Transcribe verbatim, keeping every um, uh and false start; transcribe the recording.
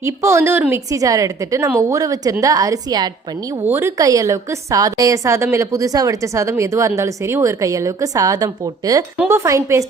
இப்போ வந்து ஒரு மிக்ஸி ஜார் எடுத்துட்டு நம்ம ஊற வச்சிருந்த அரிசி ஆட் பண்ணி ஒரு கையளவுக்கு சாதம் சாதம் இல்லை புதுசாக வடித்த சாதம் எதுவாக இருந்தாலும் சரி, ஒரு கையளவுக்கு சாதம் போட்டு ரொம்ப ஃபைன் பேஸ்ட்.